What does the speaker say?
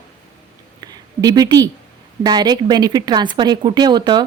DBT, direct benefit transfer हे कुठे होतं?